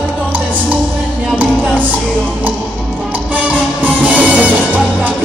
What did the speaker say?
Te sube en mi habitación.